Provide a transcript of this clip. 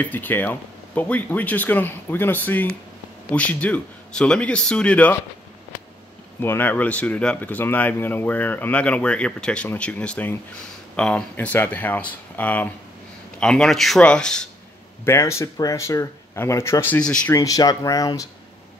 50 cal, but we're gonna see what she do. So let me get suited up. Well, not really suited up because I'm not gonna wear ear protection when shooting this thing inside the house. I'm gonna trust Barrett suppressor. I'm gonna trust these Extreme Shock rounds.